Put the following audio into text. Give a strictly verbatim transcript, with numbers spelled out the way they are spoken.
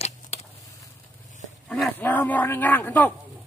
Nek sliramu ora nyerang Gento.